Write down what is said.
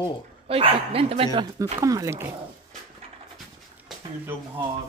Oj, vänta, vänta. Kom, Malenke. Hur de har.